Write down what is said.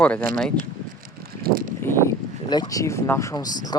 Spory damage. I leci w naszą stronę.